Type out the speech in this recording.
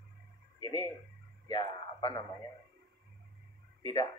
Ini ya apa namanya, tidak.